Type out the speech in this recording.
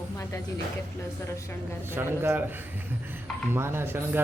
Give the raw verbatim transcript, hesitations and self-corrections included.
માતાજીને કેટલો સરસ શણગાર કરેલો છે. શણગાર, માના શણગાર.